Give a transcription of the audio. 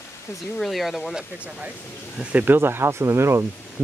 Because you really are the one that picks our hikes. If they build a house in the middle of